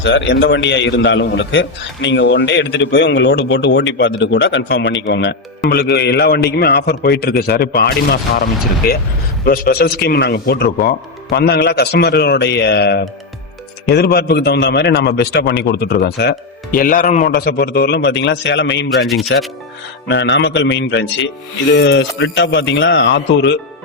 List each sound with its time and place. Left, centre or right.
0.0 s a man's voice: left
19.0 s speech: centre
20.1 s a man's voice: left